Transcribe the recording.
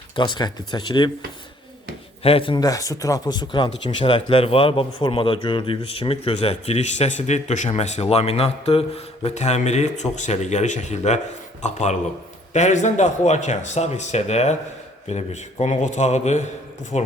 Qaz xətti çəkilib. Həyətində su trapı, su krantı kimi şəraitlər var. Bax bu formada gördüyünüz kimi gözəl giriş hissəsidir. Döşəməsi laminatdır və təmiri çox səliqəli şəkildə aparılıb. Dəhlizdən daxil olarkən sağ hissədə belə bir qonaq otağıdır. Bu formada.